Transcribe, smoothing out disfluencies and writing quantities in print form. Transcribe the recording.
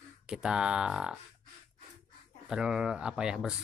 Kita